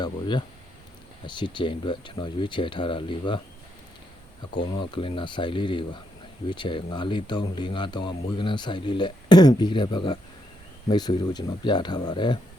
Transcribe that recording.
ပေါ့ဗျာ။ရှစ်ကြိမ်အတွက်ကျွန်တော်ရွေးချယ်ထားတာလေးပါ။အကုန်လုံးက cleaner site လေးတွေပါ။ရွေးချယ်943 453ကမွေးကနန်း site လေးလက်ပြီးတဲ့ဘက်ကမိတ်ဆွေတို့ကျွန်တော်ပြထားပါတယ်။